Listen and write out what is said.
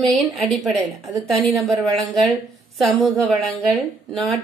அடிப்படையில் அது தனிநபர் வளங்கள், சமூக வளங்கள்,